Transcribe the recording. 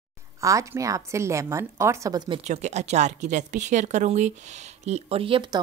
आज मैं आपसे लेमन और सब्ज़ मिर्चों के अचार की रेसिपी शेयर करूंगी और ये बताऊँ।